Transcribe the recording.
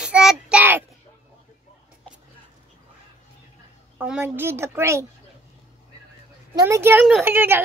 Oh my God, the crane.